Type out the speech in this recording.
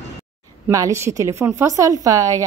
معلش تليفون فصل.